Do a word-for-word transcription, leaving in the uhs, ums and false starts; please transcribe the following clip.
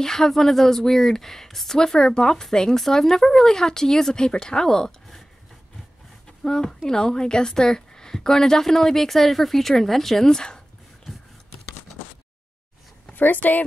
We have one of those weird Swiffer mop things, so I've never really had to use a paper towel. Well, you know, I guess they're going to definitely be excited for future inventions. First day of